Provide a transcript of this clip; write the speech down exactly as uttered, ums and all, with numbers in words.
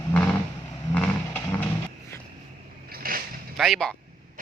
ได้บ่